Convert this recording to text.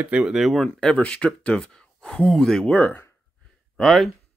They weren't ever stripped of who they were, right?